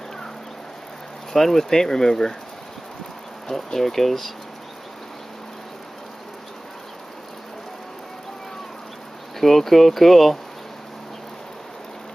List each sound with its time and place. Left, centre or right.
1.3 s speech: centre
3.4 s speech: centre
9.4 s speech: centre